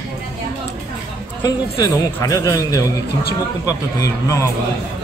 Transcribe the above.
콩국수에 너무 가려져 있는데 여기 김치볶음밥도 되게 유명하고.